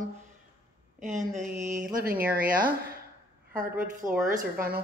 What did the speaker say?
In the living area, hardwood floors or vinyl